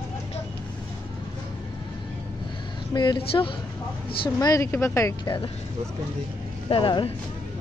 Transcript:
മേടിച്ചോ, ചുമ്മാ ഇരിക്കുമ്പോ കഴിക്കാലോ. തരാണ്.